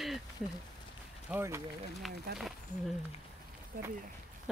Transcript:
Thôi được rồi, em tắt đi. Tắt đi.